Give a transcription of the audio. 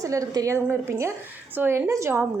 சிலருக்கு தெரியாதவங்களும் இருப்பீங்க. ஸோ என்ன ஜாப்னா,